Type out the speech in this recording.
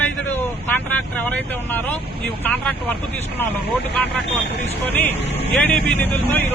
contractor ఎవరైతే ఉన్నారో ఈ కాంట్రాక్ట్ వర్క్ తీసుకున్న వాళ్ళు road contract work తీసుకొని ఏడీబీ నిధులతో ఈ